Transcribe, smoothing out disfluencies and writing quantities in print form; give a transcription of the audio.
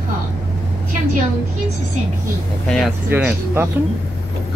我看一下，19点18分。